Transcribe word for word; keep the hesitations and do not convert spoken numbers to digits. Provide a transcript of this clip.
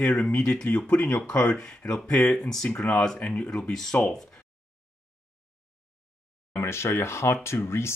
Immediately. You'll put in your code, it'll pair and synchronize, and it'll be solved. I'm gonna show you how to reset.